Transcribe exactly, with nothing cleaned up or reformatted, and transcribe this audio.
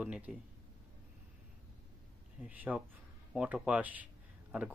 দুর্নীতি, সব অটোপাস আর।